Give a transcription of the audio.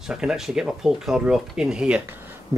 So I can actually get my pull cord rope in here.